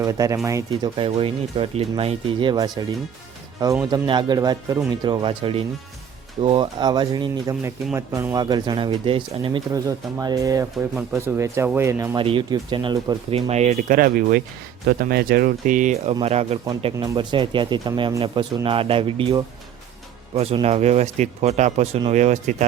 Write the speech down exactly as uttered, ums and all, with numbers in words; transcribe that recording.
વધારે માહિતી તો કાંઈ હોય નહીં, તો એટલી જ માહિતી છે વાછરડીની. હવે હું તમને આગળ વાત કરું મિત્રો વાછરડીની, તો આ વાછરડીની તમને કિંમત પણ હું આગળ જણાવી દઈશ. અને મિત્રો, જો તમારે કોઈ પણ પશુ વેચાવવું હોય અને અમારી યુટ્યુબ ચેનલ ઉપર ફ્રીમાં એડ કરાવવી હોય તો તમે જરૂરથી અમારા આગળ કોન્ટેક નંબર છે, ત્યાંથી તમે અમને પશુના આડા વિડીયો, પશુના વ્યવસ્થિત ફોટા, પશુનું વ્યવસ્થિત.